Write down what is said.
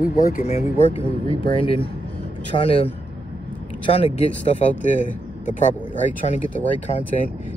We working, man. We working, we rebranding, trying to get stuff out there the proper way, right? Trying to get the right content.